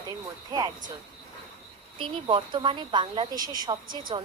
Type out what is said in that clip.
মধ্যে একজন। তিনি বর্তমানে বাংলাদেশের সবচেয়ে।